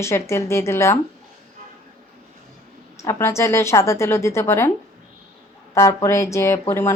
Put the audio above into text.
সরিষার তেল দিয়ে দিলাম। আপনারা চাইলে সাদা তেলও দিতে পারেন। তারপরে যে পরিমাণ।